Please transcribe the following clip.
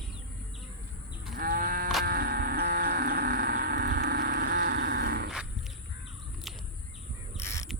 (no speech)